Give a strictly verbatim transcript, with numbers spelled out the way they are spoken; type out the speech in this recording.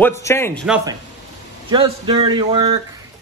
What's changed? Nothing. Just dirty work.